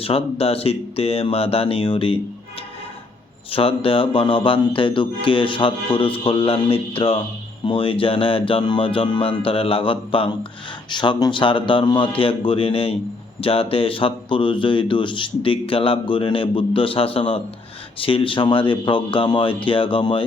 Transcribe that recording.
Sroddha chitte madani uri. Sroddheyo Bonobhante dokke sotpurush Kalyan Mitro mui jene jonmo jonmantore lagot pang, songsar dhormo tyag gurinei, jate sotpurujo idu dikka lab gurinei Buddho sasonot sil somadhi proggamoy tyagomoy.